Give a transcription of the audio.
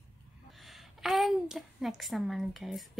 And next naman guys.